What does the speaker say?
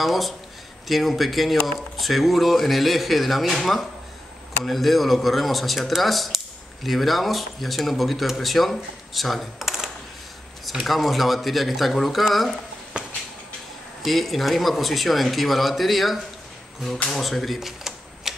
Tiene un pequeño seguro en el eje de la misma. Con el dedo lo corremos hacia atrás, liberamos y haciendo un poquito de presión sale. Sacamos la batería que está colocada y en la misma posición en que iba la batería colocamos el grip.